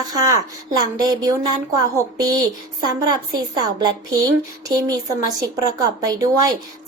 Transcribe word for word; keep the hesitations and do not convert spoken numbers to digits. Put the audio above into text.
ค่ะ หลังเดบิวต์นานกว่า หก ปีสำหรับสี่สาว แบล็คพิงค์ ที่มีสมาชิกประกอบไปด้วย